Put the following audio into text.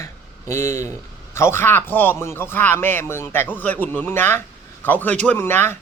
เออเขาฆ่าพ่อมึงเขาฆ่าแม่มึง แต่เขาเคยอุดหนุนมึงนะเขาเคยช่วยมึงนะ